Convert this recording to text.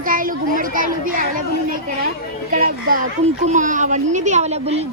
కాయలు, గుమ్మడికాయలు be available ఉన్నాయి ఇక్కడ. ఇక్కడ కుంకుమ అవన్నీ బి అవైలబుల్.